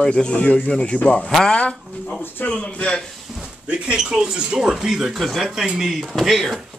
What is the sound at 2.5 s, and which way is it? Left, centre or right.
Speech, left.